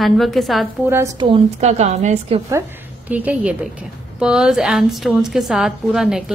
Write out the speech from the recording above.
Handwork के साथ पूरा स्टोन्स का काम है इसके ऊपर, ठीक है। ये देखें, pearls and stones के साथ पूरा नेक।